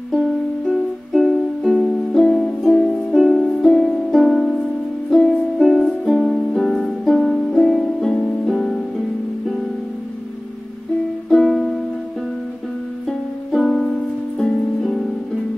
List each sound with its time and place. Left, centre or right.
0.7 s music: centre
2.2 s music: left
2.6 s music: centre
3.2 s music: centre
3.6 s music: centre
5.6 s music: centre
6.5 s music: centre
8.5 s harp: centre
11.2 s music: centre
13.6 s music: centre